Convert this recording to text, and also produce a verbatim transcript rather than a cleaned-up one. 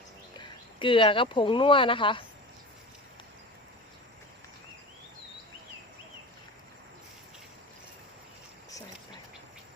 เกลือกับผงนัวนะคะ ใส่ไป